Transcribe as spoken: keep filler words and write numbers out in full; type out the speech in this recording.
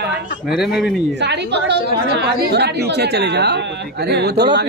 मेरे में भी नहीं है। साड़ी पकड़ो, थोड़ा पीछे चले जाओ। अरे वो तो।